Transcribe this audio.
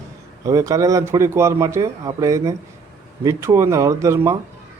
હવે કારેલા થોડીક વાર માટે આપણે એને મીઠું અને હળદરમાં.